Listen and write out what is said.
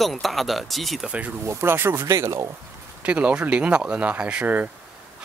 更大的集体的焚尸炉，我不知道是不是这个楼，这个楼是领导的呢，还是？